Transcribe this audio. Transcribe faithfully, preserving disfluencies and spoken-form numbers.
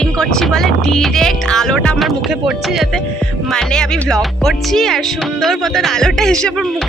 করছি বলে ডিরেক্ট আলোটা আমার মুখে পড়ছে, যাতে মানে আমি ভ্লগ করছি আর সুন্দর মতন আলোটা এসে আমার মুখে।